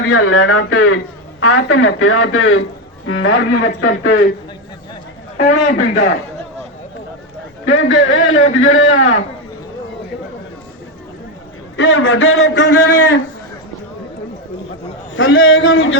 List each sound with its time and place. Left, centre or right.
0.1 s a man's voice: left
3.8 s speech: left
5.4 s a man's voice: left
7.6 s a man's voice: left
11.8 s a man's voice: left
15.1 s a man's voice: left